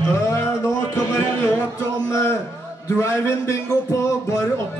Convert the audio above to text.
Nå kommer en låt om drive-in bingo på Bar.